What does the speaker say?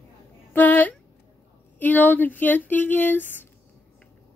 But, you know, the good thing is,